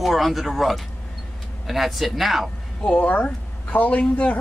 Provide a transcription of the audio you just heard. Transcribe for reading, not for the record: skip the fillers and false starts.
Under the rug. And that's it. Now. Or culling the